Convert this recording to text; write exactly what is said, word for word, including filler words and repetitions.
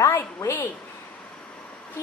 Right way.